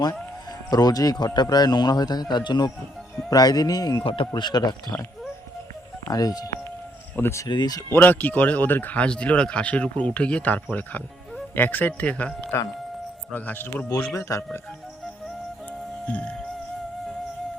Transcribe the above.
রোজই ঘরটা প্রায় নোংরা হয়ে থাকে, তার জন্য প্রায় দিনই ঘরটা পরিষ্কার রাখতে হয়। আর এই যে ওদের ছেড়ে দিয়েছি, ওরা কি করে, ওদের ঘাস দিলে ওরা ঘাসের উপর উঠে গিয়ে তারপরে খাবে। এক সাইড থেকে খা তা না, ওরা ঘাসের উপর বসবে তারপরে খাবে।